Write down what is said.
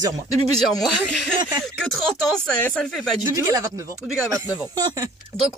Depuis plusieurs mois. Que 30 ans, ça le fait pas du tout. Depuis qu'elle a 29 ans. Depuis qu'elle a 29 ans. Donc